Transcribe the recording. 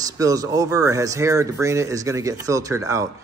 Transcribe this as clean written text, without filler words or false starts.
Spills over or has hair or debris in it is going to get filtered out.